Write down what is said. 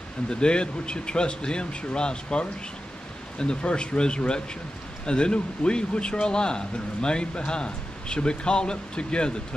And the dead which have trusted him shall rise first in the first resurrection. And then we which are alive and remain behind shall be called up together to